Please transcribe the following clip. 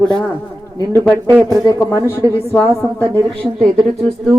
కూడా నిన్ను బట్టే ప్రతి ఒక్క మనుషుడు విశ్వాసంతో నిరీక్షణతో ఎదురు చూస్తూ.